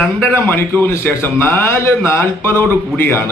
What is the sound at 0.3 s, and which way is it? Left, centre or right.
A man's voice, left.